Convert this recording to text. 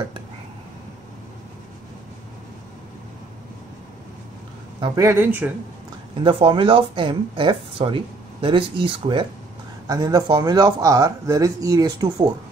Now pay attention, in the formula of F, there is E square, and in the formula of R there is E raised to 4.